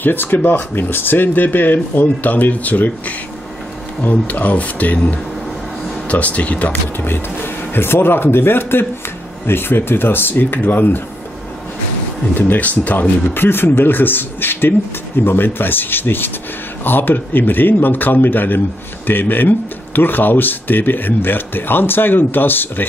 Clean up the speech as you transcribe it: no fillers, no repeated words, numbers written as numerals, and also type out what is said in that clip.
Jetzt gemacht, minus 10 dBm und dann wieder zurück und auf das Digitalmultimeter. Hervorragende Werte. Ich werde das irgendwann in den nächsten Tagen überprüfen, welches stimmt. Im Moment weiß ich es nicht. Aber immerhin, man kann mit einem DMM durchaus dBm-Werte anzeigen und das recht.